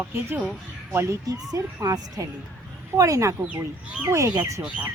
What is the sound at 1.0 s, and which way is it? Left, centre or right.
Speech, right.